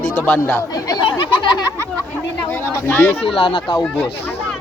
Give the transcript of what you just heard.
Dito banda. Hindi sila nakaubos.